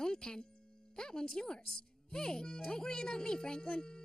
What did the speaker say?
Own pen. That one's yours. Hey, don't worry about me, Franklin.